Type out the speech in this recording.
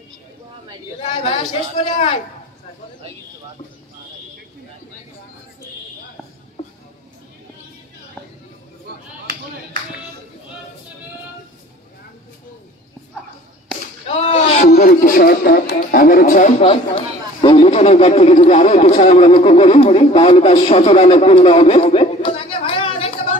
সুন্দর একটি শট, আবারও ছয়। এবং লিটনের ব্যাট থেকে যদি আরো একটি ছয় আমরা লক্ষ্য করি তাহলে তার 100 রানে পূর্ণ হবে।